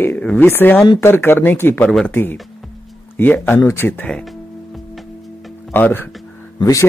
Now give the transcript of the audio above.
विषयांतर करने की प्रवृत्ति ये अनुचित है। और विषय।